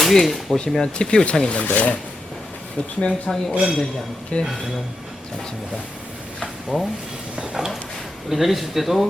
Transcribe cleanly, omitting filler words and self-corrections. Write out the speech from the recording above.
위에 보시면 TPU 창이 있는데 그 투명 창이 오염되지 않게 해주는 장치입니다. 여기 내리실 때도.